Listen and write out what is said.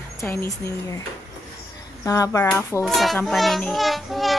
Chinese New Year. Mga paraffle sa company ni.